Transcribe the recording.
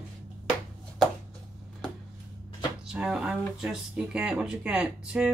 So I will just, you get, what do you get? 2